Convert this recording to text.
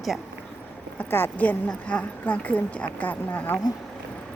จะ อากาศเย็นนะคะ กลางคืนจะอากาศหนาว